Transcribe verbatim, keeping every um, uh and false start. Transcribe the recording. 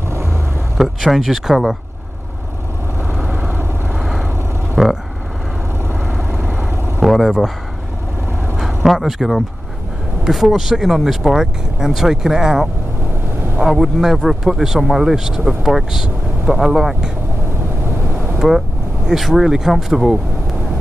that changes colour. But whatever. Right, let's get on. Before sitting on this bike and taking it out, I would never have put this on my list of bikes that I like, but it's really comfortable.